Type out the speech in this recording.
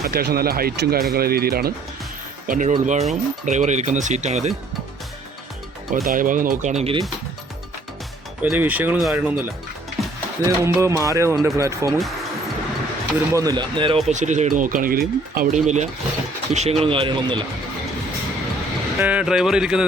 അത്യാവശ്യം നല്ല ഹൈറ്റും കാര്യങ്ങളുള്ള രീതിയിലാണ്. വണ്ടിയുടെ ഉൾഭാഗം ഡ്രൈവർ ഇരിക്കുന്ന സീറ്റാണിത്. അപ്പോൾ താഴെ ഭാഗം നോക്കുകയാണെങ്കിൽ വലിയ വിഷയങ്ങളും കാര്യങ്ങളൊന്നുമില്ല. ഇതിന് മുമ്പ് മാറിയതുകൊണ്ട് പ്ലാറ്റ്ഫോം വരുമ്പോൾ നേരെ ഓപ്പോസിറ്റ് സൈഡ് നോക്കുകയാണെങ്കിൽ അവിടെയും വലിയ വിഷയങ്ങളും കാര്യങ്ങളൊന്നുമില്ല. ഡ്രൈവർ ഇരിക്കുന്ന.